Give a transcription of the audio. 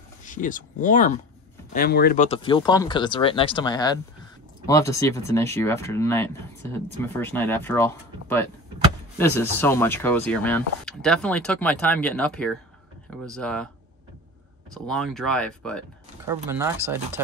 She is warm. I am worried about the fuel pump because it's right next to my head. We'll have to see if it's an issue after tonight. It's my first night after all, but this is so much cozier, man. Definitely took my time getting up here. It's a long drive, but carbon monoxide detector.